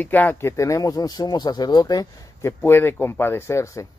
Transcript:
Que tenemos un sumo sacerdote que puede compadecerse.